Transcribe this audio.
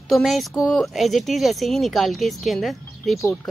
तो मैं इसको as it is ऐसे ही निकाल के इसके अंदर रिपोर्ट।